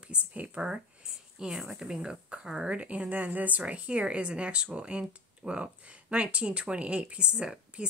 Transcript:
Piece of paper, and like a bingo card. And then this right here is an actual, well, 1928 piece